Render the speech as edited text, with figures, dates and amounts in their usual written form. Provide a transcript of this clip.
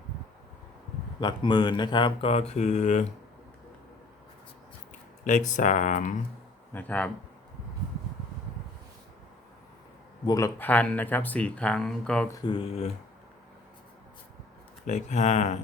หลักหมื่นนะครับก็คือ เลข3นะครับ บวกหลักพันนะครับ4ครั้งก็คือ เลข5